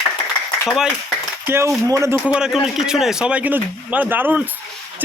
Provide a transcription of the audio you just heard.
সবাই কেউ মনে দুঃখ করার কোনো কিছু নেই, সবাই কিন্তু মানে দারুণ।